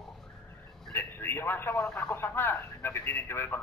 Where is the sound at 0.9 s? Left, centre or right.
Left.